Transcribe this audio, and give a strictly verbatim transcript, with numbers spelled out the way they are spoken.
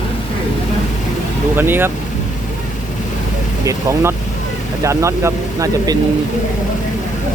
ดูคันนี้ครับ เบ็ดของน็อต อาจารย์น็อตครับ น่าจะเป็น